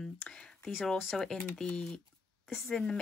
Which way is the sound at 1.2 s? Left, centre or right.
Centre.